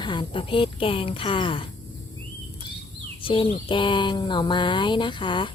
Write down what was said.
หารประเภทแกงค่ะ เช่นแกงหน่อไม้นะคะ